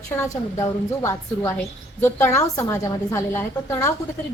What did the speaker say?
आरक्षणाच्या मुद्द्यावरून जो वाद सुरू आहे, जो तणाव समाजामध्ये झालेला आहे, तो तणाव कुठेतरी.